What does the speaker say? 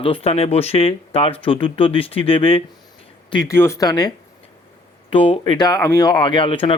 স্থানে বসে তার চতুর্থ দৃষ্টি দেবে তৃতীয় স্থানে। তো এটা আমি আগে আলোচনা।